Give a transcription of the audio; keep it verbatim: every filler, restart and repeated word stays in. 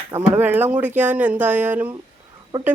നമ്മൾ വെള്ളം കുടിക്കാൻ എന്തായാലും ഒട്ടും.